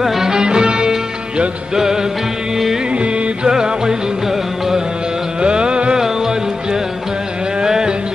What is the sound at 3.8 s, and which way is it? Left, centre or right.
Music, centre.